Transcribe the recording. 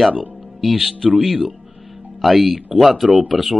Instruido. Hay cuatro personas.